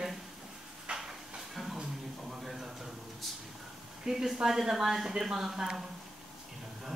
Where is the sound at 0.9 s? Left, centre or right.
Right.